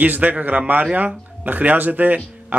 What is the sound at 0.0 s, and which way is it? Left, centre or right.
Speech, right.